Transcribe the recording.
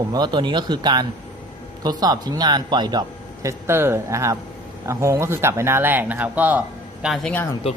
ผมแล้วก็ตัวนี้ก็คือการ ทดสอบชิ้นงานปล่อย drop tester นะครับ home ก็คือกลับไปหน้าแรกนะครับ ก็การใช้งานของตัว